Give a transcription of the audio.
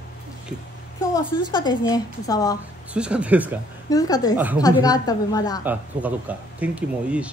今日は涼しかったですね、朝は。涼しかったですか？涼しかったです。風があった分まだ。あ、そうかそうか。天気もいいし。